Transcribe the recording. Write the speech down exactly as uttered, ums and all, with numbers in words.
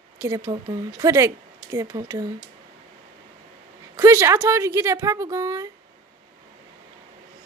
Get that purple gun. Put that, get that pump down. Christian, I told you to get that purple gun.